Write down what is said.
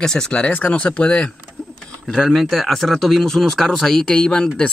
Que se esclarezca, no se puede. Realmente, hace rato vimos unos carros ahí que iban.